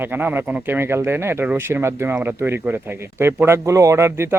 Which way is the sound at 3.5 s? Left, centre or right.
Right.